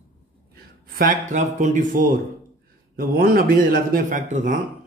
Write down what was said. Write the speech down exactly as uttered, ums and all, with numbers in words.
Factor of twenty four. இந்த one அப்படிங்கிறது எல்லாத்துக்குமே ஃபேக்டர் தான்.